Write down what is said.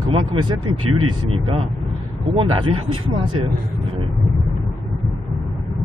그만큼의 세팅 비율이 있으니까 그건 나중에 하고 싶으면 하세요. 네.